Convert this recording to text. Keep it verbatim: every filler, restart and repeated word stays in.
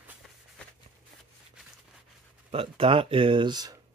But that is